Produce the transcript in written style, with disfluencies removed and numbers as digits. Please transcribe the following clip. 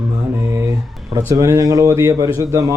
പടച്ചവനെ, ഞങ്ങൾ ഓതിയ പരിശുദ്ധമായ